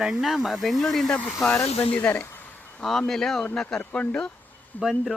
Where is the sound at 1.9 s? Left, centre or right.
Centre.